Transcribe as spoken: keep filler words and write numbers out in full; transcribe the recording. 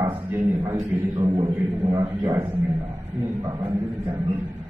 时间点，他就决定说，我决定我要去救艾斯梅达，因为法官就是讲说。